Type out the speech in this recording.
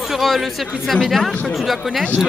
Sur le circuit de Saint-Médard, que tu dois connaître.